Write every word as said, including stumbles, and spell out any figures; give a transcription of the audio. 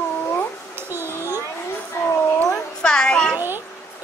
Two, three, four, Five. Five.